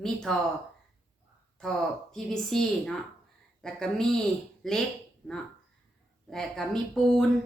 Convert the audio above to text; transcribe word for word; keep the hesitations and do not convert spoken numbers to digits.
มีท่อ ท่อ พี วี ซี เนาะแล้วก็มีเหล็กเนาะ และก็มีปูน.